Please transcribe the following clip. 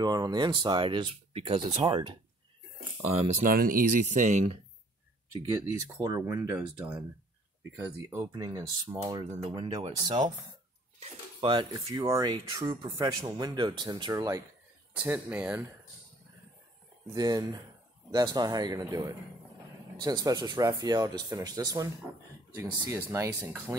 On the inside is because it's hard. It's not an easy thing to get these quarter windows done because the opening is smaller than the window itself. But if you are a true professional window tinter like Tintman, then that's not how you're going to do it. Tint Specialist Raphael just finished this one. As you can see, it's nice and clean.